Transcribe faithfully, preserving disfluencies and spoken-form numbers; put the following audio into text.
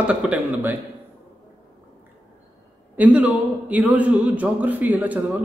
తక్కువ టైం ఉంది అబ్బాయి. ఇందులో ఈరోజు జాగ్రఫీ ఎలా చదవాలో.